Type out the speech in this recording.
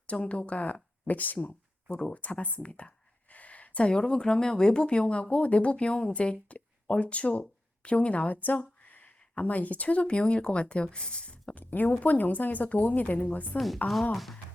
정도가 맥시멈으로 잡았습니다. 자, 여러분 그러면 외부 비용하고 내부 비용 이제 얼추 비용이 나왔죠? 아마 이게 최소 비용일 것 같아요. 이번 영상에서 도움이 되는 것은